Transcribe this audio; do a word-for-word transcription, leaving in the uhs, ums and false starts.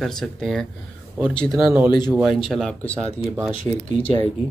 कर सकते हैं और जितना नॉलेज हुआ, इंशाल्लाह आपके साथ ये बात शेयर की जाएगी।